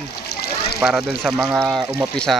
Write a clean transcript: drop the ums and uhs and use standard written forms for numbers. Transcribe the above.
Para dun sa mga umapi sa